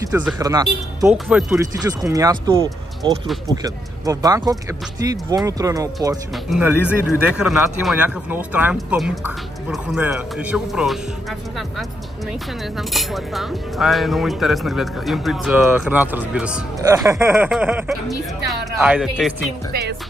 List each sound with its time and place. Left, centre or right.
0.0 s speech: centre
12.7 s speech: centre
19.7 s speech: right